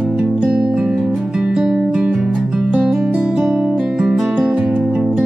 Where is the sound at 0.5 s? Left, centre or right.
Right.